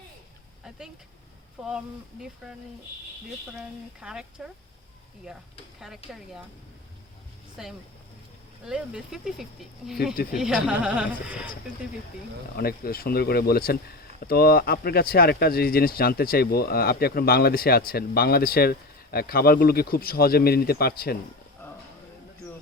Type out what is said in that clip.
I think from different different character, yeah, character, yeah, same, a little bit 50-50. 50-50। Yeah. আচ্ছা। 50-50. অনেক সুন্দর করে বলেছেন। তো আপনার কাছে আরেকটা যে জিনিস জানতে চাইবো, আপনি এখন বাংলাদেশে আছেন, বাংলাদেশের খাবারগুলো কি খুব সহজে মেনে নিতে পারছেন?